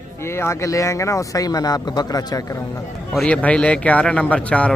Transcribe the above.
ये आगे ले आएंगे ना, और सही मैंने आपको बकरा चेक कराऊंगा। और ये भाई लेके आ रहे हैं नंबर 4।